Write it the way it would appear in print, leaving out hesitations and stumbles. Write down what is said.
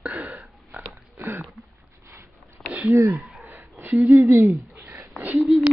ちえ、ちりりん、ちりり。